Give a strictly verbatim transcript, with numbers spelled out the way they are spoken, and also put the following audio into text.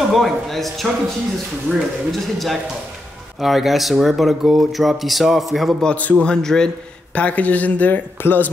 Going, guys. Chuck E. Cheese is for real. Like, we just hit jackpot. All right, guys, so we're about to go drop these off. We have about two hundred packages in there, plus.